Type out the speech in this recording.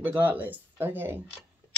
Regardless, okay?